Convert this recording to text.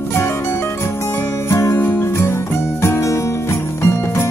(no speech)